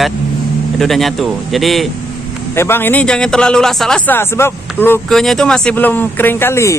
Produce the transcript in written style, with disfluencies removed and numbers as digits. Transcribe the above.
Itu udah nyatu. Jadi bang, ini jangan terlalu lasak-lasak sebab lukanya itu masih belum kering kali.